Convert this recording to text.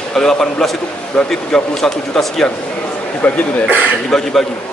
Kali 18 itu berarti 31 juta sekian. Dibagi itu ya? Dibagi-bagi.